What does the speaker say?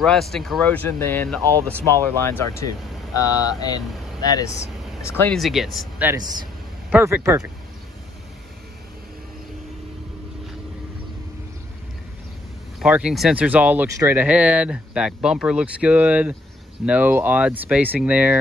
Rust and corrosion, then all the smaller lines are too. And that is as clean as it gets. That is perfect, perfect. Parking sensors all look straight ahead. Back bumper looks good. No odd spacing there.